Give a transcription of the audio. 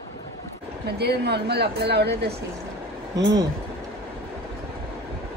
म्हणजे नॉर्मल आपल्याला आवडत असेल.